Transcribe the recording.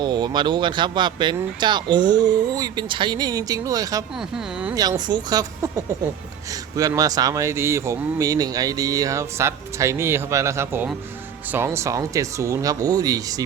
มาดูกันครับว่าเป็นเจ้าโอ้ยเป็น shiny จริง ๆ ด้วยครับอื้อหืออย่างฟลุกครับ เพื่อนมา 3 ID ผมมี 1 ID ครับซัด shiny เข้าไปแล้วครับผม 2270 ครับโอ้ย